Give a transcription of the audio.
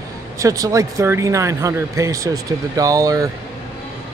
So it's like 3,900 pesos to the dollar.